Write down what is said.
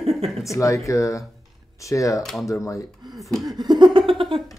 It's like a chair under my foot.